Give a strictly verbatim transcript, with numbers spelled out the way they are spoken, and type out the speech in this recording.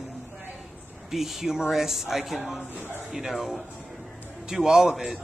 Be humorous. I can, you know, do all of it.